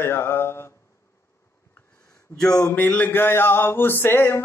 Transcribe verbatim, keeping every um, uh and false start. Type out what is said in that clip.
जो मिल गया उसे।